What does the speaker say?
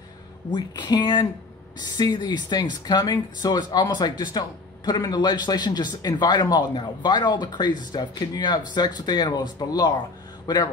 We can see these things coming, so it's almost like just don't put them into legislation, just invite them all now. Invite all the crazy stuff. Can you have sex with animals? The law, whatever.